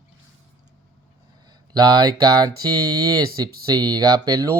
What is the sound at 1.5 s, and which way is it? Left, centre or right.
Speech, centre.